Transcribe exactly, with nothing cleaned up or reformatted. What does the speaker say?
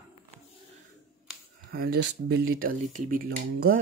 I'll just build it a little bit longer.